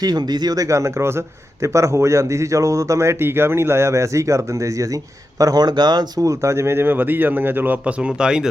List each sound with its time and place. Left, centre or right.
0.0 s a man's voice: right
5.4 s speech: right
6.2 s speech: right; by 8.4 s centre